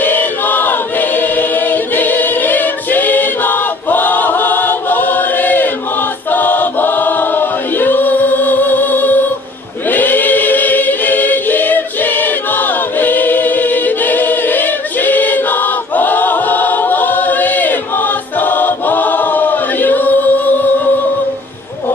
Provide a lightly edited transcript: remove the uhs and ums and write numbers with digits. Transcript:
Вийди, рибчино, поговоримо з тобою. Вийди, дівчино, вийди, рибчино, поговоримо з тобою.